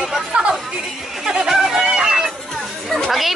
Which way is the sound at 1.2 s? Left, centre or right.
Centre.